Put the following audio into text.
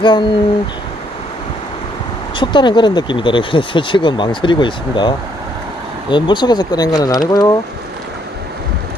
약간 춥다는 그런 느낌이 들어요. 그래서 지금 망설이고 있습니다. 예, 물속에서 꺼낸 건 아니고요.